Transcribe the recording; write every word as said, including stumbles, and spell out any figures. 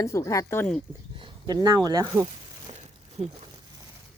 สุกคาต้น จนเน่าแล้ว